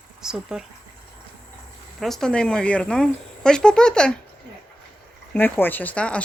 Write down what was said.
Супер. Просто неймовірно. Хочеш попити? Не хочеш, так? А